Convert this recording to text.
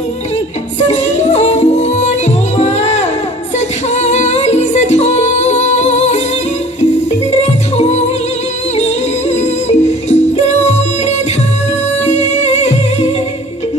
สังวร สถานสะทน ระทม กลมระไทย